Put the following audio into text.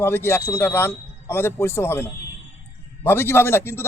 ভাবে কি 100 metre run আমাদের পরিশ্রম হবে না, ভাবে কি ভাবে না, কিন্তু।